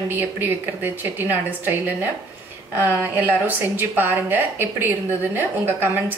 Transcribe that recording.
எப்படி வைக்கிறது செட்டிநாடு ஸ்டைலுன்னு எல்லாரும் செஞ்சு பாருங்க. எப்படி இருந்ததுன்னு உங்க கமெண்ட்ஸ்.